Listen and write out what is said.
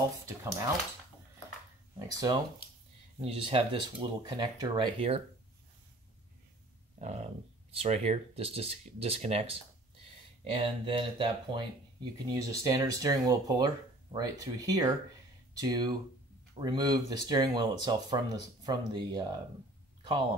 To come out, like so. And you just have this little connector right here. It's right here. This disconnects. And then at that point, you can use a standard steering wheel puller right through here to remove the steering wheel itself from the column.